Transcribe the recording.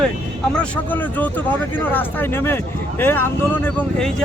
আমরা সকলে যৌথভাবে কিন্তু রাস্তায় নেমে এই আন্দোলন এবং এই যে।